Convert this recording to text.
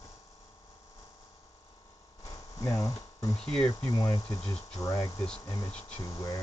Now, from here, if you wanted to just drag this image to where